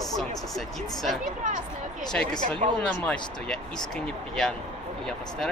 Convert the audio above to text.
Солнце садится. Чайка свалила на мачту, я искренне пьян. Я постараюсь.